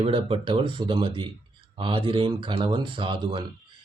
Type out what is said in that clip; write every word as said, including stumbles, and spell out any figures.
கைவிடப்பட்டவள் சுதமதி. ஆதிரையின் கணவன் சாதுவன்.